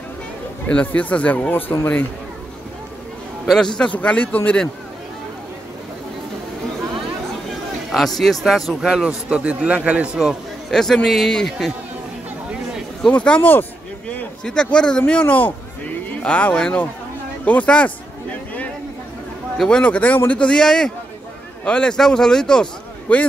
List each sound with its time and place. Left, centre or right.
0.7 s speech: centre
3.7 s a man's voice: centre
7.9 s speech: centre
8.8 s a man's voice: centre
10.7 s speech: centre
13.0 s a man's voice: centre
17.5 s a sound: centre
19.5 s speech: centre
19.8 s a man's voice: centre